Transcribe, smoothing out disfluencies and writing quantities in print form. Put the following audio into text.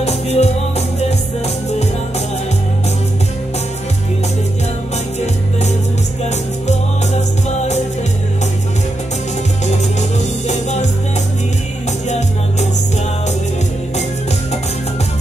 Canción desesperada que te llama y que te busca en todas partes, pero dónde vas de ti ya nadie sabe.